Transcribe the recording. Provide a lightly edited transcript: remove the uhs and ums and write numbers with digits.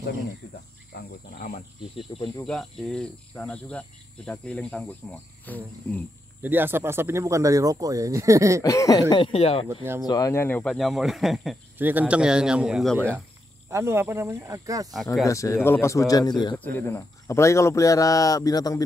Ini sudah tanggul sana aman. Di situ pun juga, di sana juga sudah keliling tanggul semua. Jadi asap-asap ini bukan dari rokok ya ini. Iya. Obat nyamuk. Soalnya nih obat nyamuk. Ini kenceng ya nyamuk juga, Pak ya. Anu apa namanya? Agas. Agas ya. Itu kalau pas hujan itu ya. Kecil itu nah. Apalagi kalau pelihara binatang.